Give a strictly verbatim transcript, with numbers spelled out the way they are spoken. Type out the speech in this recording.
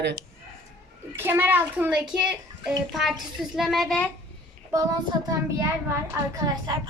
Kemeraltı'ndaki e, parti süsleme ve balon satan bir yer var arkadaşlar.